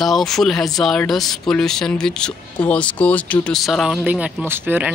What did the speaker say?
The awful hazardous pollution which was caused due to surrounding atmosphere and.